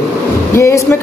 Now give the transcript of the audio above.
ये इसमें।